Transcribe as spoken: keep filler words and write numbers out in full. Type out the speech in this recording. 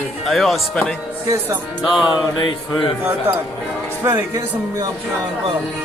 Are you alright, Spenny? Get some. No, I need food. No, don't. Spenny, get some um, uh,